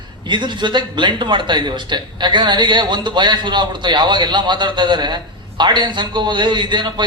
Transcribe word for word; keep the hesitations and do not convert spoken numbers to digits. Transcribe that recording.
ಇದ್ರ ಜೊತೆಗೆ ಬ್ಲೆಂಡ್ ಮಾಡ್ತಾ ಇದೀವಿ ಅಷ್ಟೇ. ಯಾಕಂದ್ರೆ ನನಗೆ ಒಂದು ಭಯ ಶುರು ಆಗ್ಬಿಡ್ತು, ಯಾವಾಗ ಎಲ್ಲ ಮಾತಾಡ್ತಾ ಇದಾರೆ, ಆಡಿಯನ್ಸ್ ಅನ್ಕೋಬೋದು, "ಏ, ಇದೇನಪ್ಪ.